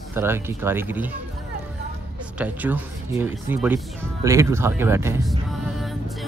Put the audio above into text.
तरह की कारीगरी, स्टैचू, ये इतनी बड़ी प्लेट उठा के बैठे हैं।